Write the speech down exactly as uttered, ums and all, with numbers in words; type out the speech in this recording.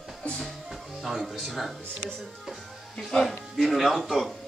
No, impresionante. Ah, viene un auto.